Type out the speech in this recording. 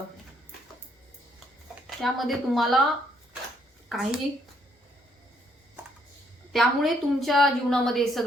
त्यामध्ये तुम्हाला काही, त्यामुळे तुमच्या जीवनामध्ये सगळं.